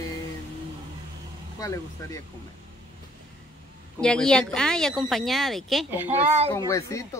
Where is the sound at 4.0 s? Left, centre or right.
Centre.